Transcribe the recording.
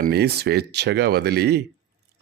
స్వేచ్ఛగా వదిలి.